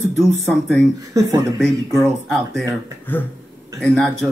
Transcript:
To do something for the baby girls out there and not just.